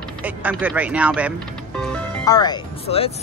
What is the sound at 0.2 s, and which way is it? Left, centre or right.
Speech, centre.